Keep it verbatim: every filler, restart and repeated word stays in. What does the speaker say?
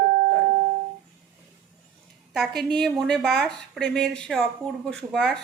প্রত্যয়। তাকে নিয়ে মনে বাস, প্রেমের সে অপূর্ব সুবাস।